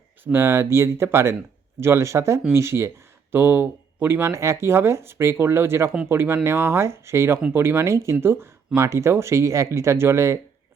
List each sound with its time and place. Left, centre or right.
0.3 s speech: right
4.3 s speech: right